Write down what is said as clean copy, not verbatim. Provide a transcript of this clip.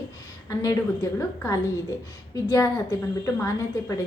12 ಹುದ್ದೆಗಳು ಖಾಲಿ ಇದೆ. ವಿದ್ಯಾರ್ಹತೆ ಬಂದುಬಿಟ್ಟು ಮಾನ್ಯತೆ ಪಡೆದ.